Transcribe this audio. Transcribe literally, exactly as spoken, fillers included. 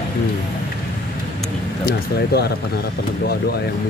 Hmm. Gitu. Nah, setelah itu harapan-harapan dan doa-doa yang